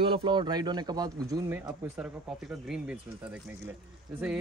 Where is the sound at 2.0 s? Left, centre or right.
Centre.